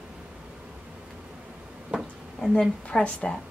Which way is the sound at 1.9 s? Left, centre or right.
Right.